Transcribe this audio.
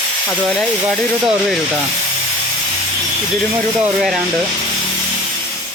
അതുപോലെ ഇവിടെ ഒരു ഡോറ് വരും കേട്ടോ. ഇതിലും ഒരു ഡോറ് വരാണ്ട്.